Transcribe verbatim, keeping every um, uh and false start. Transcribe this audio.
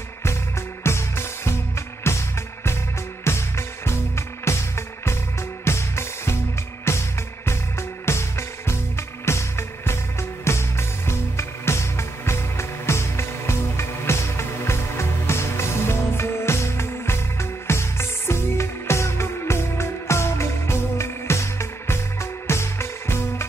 Mother, see I'm a man, I'm a boy.